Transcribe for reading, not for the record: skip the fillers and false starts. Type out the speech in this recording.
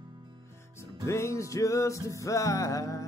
So the pain's justified.